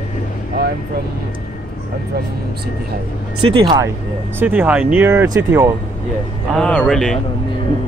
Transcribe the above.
I'm from City High. City High. Yeah. City High near City Hall. Yeah. Ah, really? Ano, near.